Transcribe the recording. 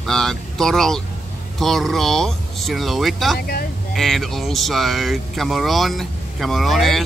Toro Sinaloita, and also camarones.